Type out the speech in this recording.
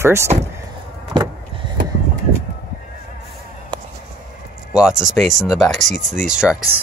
First. Lots of space in the back seats of these trucks.